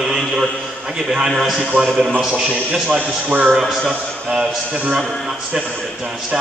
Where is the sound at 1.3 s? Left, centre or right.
Centre.